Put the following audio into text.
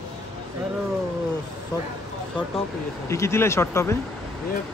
Sir, short short top है sir. हे कितीला आहे शॉर्ट टॉप आहे? ये.